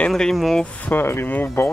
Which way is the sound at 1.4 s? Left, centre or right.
Left.